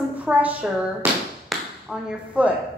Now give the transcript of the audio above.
Pressure on your foot.